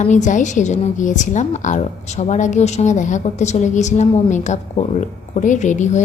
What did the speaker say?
আমি যাই সেজন্য গিয়েছিলাম। আর সবার আগে ওর সঙ্গে দেখা করতে চলে গিয়েছিলাম। ও মেকআপ করে রেডি হয়ে।